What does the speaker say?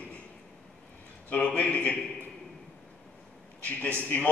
Sono quelli che ci testimoniano.